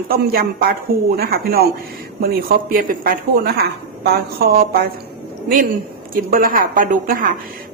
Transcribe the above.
ต้มยำปลาทูนะคะ พี่น้องมื้อนี้ขอเปลี่ยนเป็นปลาทูนะคะปลาคอปลา นิ่นกินเบิดละค่ะปลาดุกนะคะ